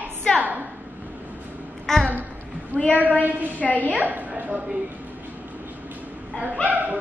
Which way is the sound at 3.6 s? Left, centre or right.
Left.